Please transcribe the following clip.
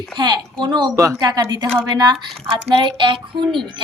হ্যাঁ, কোনো অগ্রিম টাকা দিতে হবে না, আপনারা এখনই।